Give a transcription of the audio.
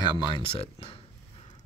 Have mine set.